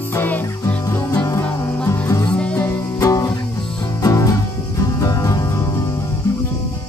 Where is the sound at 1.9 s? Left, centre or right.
Left.